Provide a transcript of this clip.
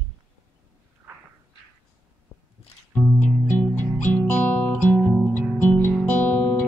(no speech)